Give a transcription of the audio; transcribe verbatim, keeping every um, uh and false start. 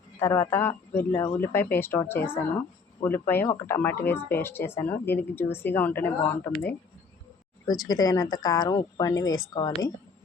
తర్వాత ఉల్లిపాయ పేస్ట్ ఒకటి చేశాను. ఉల్లిపాయ ఒక టమాటా వేసి పేస్ట్ చేశాను. దీనికి జ్యూసీగా ఉంటేనే బాగుంటుంది. రుచికి తగినంత కారం, ఉప్పు అన్నీ వేసుకోవాలి.